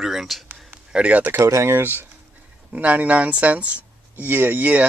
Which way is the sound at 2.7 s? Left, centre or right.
Right.